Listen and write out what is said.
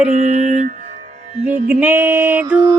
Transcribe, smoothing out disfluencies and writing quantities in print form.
विघ्ने.